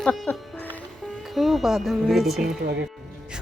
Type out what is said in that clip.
খুব আদর হয়েছে।